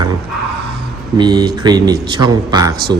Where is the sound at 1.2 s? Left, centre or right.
Centre.